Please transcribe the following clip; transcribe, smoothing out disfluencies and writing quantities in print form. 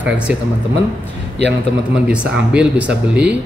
Referensi teman-teman yang teman-teman bisa ambil, bisa beli.